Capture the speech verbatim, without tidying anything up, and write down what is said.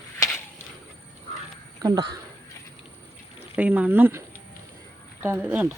കണ്ടോ? അപ്പോൾ ഈ മണ്ണും ഇത് കണ്ടോ?